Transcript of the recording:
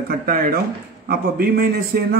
Cut ஆகிடும். அப்போ B minus ஏன்னா.